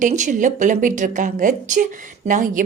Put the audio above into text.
டென்ஷன்ல புலம்பிட்டு இருக்காங்க. ச்சே, நான்.